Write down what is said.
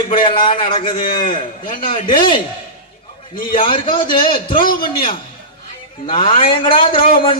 இப்படி எல்லாம் நடக்குது? ஏண்டா டேய், நீ யாருக்காவது துரோகம் பண்ணியா? நான் எங்கடா துரோகம்?